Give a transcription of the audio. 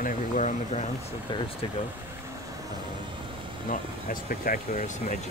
Everywhere on the grounds that there is to go. Not as spectacular as Himeji.